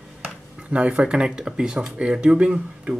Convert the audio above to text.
Now if I connect a piece of air tubing to